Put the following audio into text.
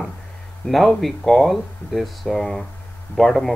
Now we call this bottom